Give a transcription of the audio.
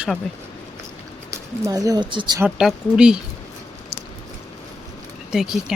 হবে। বাজে হচ্ছে 6:20। দেখি।